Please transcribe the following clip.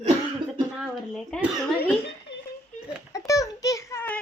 माहीचं पण आवरलंय का माही?